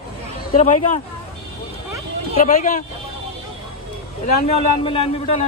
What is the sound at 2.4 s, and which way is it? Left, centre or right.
Speech, left.